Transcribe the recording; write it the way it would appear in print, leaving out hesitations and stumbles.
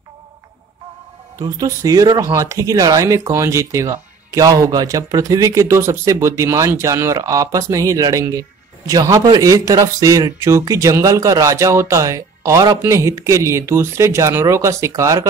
दोस्तों, शेर और हाथी की लड़ाई में कौन जीतेगा? क्या होगा जब पृथ्वी के दो सबसे बुद्धिमान जानवर आपस में ही लड़ेंगे? जहां पर एक तरफ शेर जो कि जंगल का राजा होता है और अपने हित के लिए दूसरे जानवरों का शिकार।